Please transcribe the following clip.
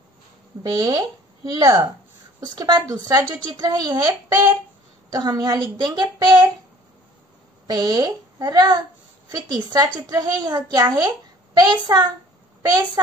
बे ल। उसके बाद दूसरा जो चित्र है यह है पैर, तो हम यहाँ लिख देंगे पैर, पे र। फिर तीसरा चित्र है, यह क्या है? पैसा, पैसा।